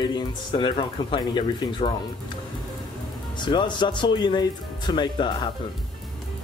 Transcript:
Ingredients, then everyone complaining everything's wrong. So guys, that's all you need to make that happen.